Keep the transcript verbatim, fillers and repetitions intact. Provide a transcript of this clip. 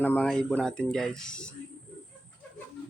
Ng mga ibon natin, guys.